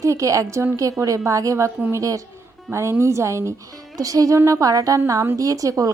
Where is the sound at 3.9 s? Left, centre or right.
Right.